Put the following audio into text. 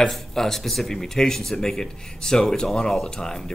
Have specific mutations that make it so it's on all the time.